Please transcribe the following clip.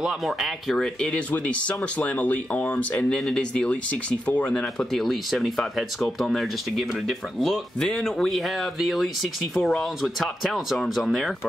A lot more accurate. It is with the SummerSlam Elite arms, and then it is the Elite 64, and then I put the Elite 75 head sculpt on there just to give it a different look. Then we have the Elite 64 Rollins with Top Talents arms on there.